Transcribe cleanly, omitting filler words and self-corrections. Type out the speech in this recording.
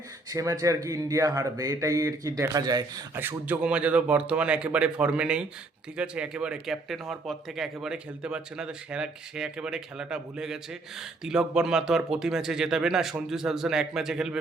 সে ম্যাচে আর কি ইন্ডিয়া হারবে, এটাই আর কি দেখা যায়। আর সূর্যকুমার যাদব বর্তমানে একেবারে ফর্মে নেই, ঠিক আছে, একেবারে ক্যাপ্টেন হওয়ার পর থেকে একেবারে খেলতে পারছে না, তো সে একেবারে খেলাটা ভুলে গেছে। তিলক বর্মা তো আর প্রতি ম্যাচে জেতাবে না, সঞ্জু স্যামসন এক ম্যাচে খেলবে।